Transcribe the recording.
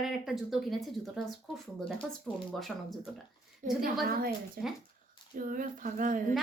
একটা জুতো কিনেছে, জুতোটা খুব সুন্দর, দেখো স্টোন বসানো জুতোটা। যদি হয়ে গেছে। হ্যাঁ, ফাঁকা হয়ে।